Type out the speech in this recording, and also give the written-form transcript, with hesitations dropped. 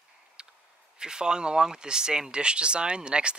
If you're following along with this same dish design, the next